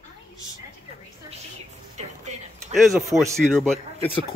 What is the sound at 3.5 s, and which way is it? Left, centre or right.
Speech, centre.